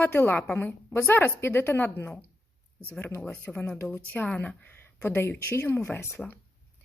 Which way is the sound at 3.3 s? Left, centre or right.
Left.